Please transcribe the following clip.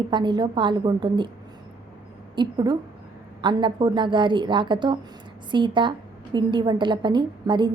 పనిలో పాల్గొంటుంది. ఇప్పుడు అన్నపూర్ణ గారి రాకతో సీత పిండి వంటల పని.